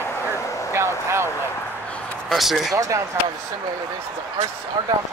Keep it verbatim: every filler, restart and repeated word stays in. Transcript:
They're downtown, like. I see. Our downtown is similar to this, but our, our downtown.